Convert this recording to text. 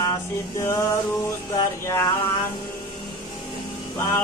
Masih terus berjalan.